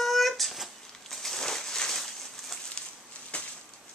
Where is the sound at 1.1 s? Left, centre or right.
Centre.